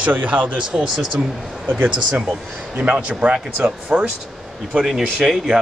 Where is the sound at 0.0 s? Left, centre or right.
Right.